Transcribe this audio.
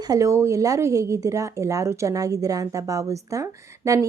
Hello, ಎಲ್ಲರೂ ಹೇಗಿದ್ದೀರಾ? ಎಲ್ಲರೂ ಚೆನ್ನಾಗಿದ್ದೀರಾ ಅಂತ ಭಾವಿಸ್ತಾ ನಾನು.